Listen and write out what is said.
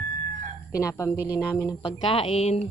Pinapambili namin ng pagkain.